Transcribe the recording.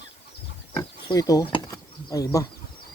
So ito ay iba.